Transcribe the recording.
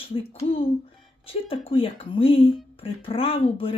Шашлику, чи таку, як ми, приправу бере.